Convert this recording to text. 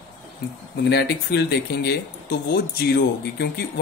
Magnetic field देखेंगे तो वो जीरो होगी, क्योंकि।